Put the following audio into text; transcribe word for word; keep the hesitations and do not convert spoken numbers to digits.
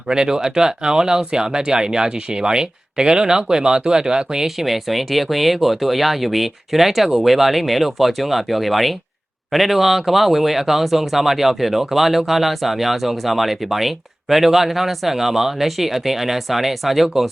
ရိုနယ်ဒိုအတွက်အံ့ဩလောက်စရာအမှတ်တရတွေအများကြီးရှိနေပါတယ်။တကယ်လို့နောက်ကွယ်မှာသူ့အတွက်အခွင့်အရေးရှိမယ်ဆိုရင်ဒီအခွင့်အရေးကိုသူအရယူပြီး United ကိုဝယ်ပါလိမ့်မယ်လို့ Fortune ကပြောခဲ့ပါတယ်။ရိုနယ်ဒိုဟာကမ္ဘာဝင်ငွေအကောင်းဆုံးကစားသမားတစ်ယောက်ဖြစ်လို့ကမ္ဘာလုပ်ခလစာအများဆုံးကစားသမားလည်းဖြစ်ပါတယ်။ရိုနယ်ဒိုကနှစ်ထောင့်နှစ်ဆယ့်ငါးမှာလက်ရှိအသင်းအနဆာနဲ့စာချုပ်ကုန်